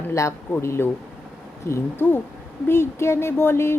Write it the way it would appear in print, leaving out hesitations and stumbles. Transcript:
লাভ করিল। কিন্তু বিজ্ঞানে বলে।